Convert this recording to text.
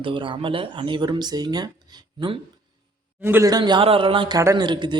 இந்த ஒரு அமலை அனைவரும் செய்யுங்க. இன்னும் உங்களிடம் யார் யாரெல்லாம் கடன் இருக்குது,